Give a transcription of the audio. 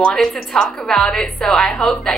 Wanted to talk about it, so I hope that